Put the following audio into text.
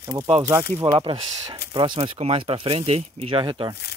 Eu vou pausar aqui, vou lá para as próximas, ficam mais para frente aí e já retorno.